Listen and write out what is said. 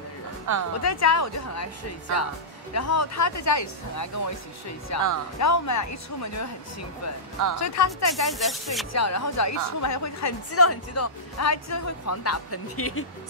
人。我在家我就很爱睡觉，然后他在家也是很爱跟我一起睡觉。然后我们俩一出门就会很兴奋。所以他是在家一直在睡觉，然后只要一出门他会很激动很激动，然后他激动会狂打喷嚏。